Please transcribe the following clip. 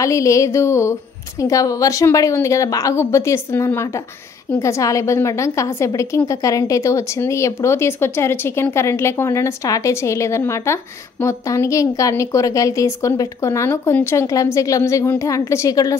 లేదు, ఇంకా వర్షం పడి ఉంది కదా, బాగా ఉబ్బ తీస్తుంది అనమాట. ఇంకా చాలా ఇబ్బంది పడ్డాం. కాసేపటికి ఇంకా కరెంట్ అయితే వచ్చింది. ఎప్పుడో తీసుకొచ్చారు చికెన్, కరెంట్ లేక వండడం స్టార్టే చేయలేదన్నమాట. మొత్తానికి ఇంకా అన్ని కూరగాయలు తీసుకొని పెట్టుకున్నాను. కొంచెం క్లమ్జీగా ఉంటే అంట్లు చీకట్లో.